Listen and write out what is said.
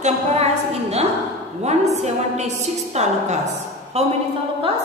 Comprised in the 176 talukas. How many talukas?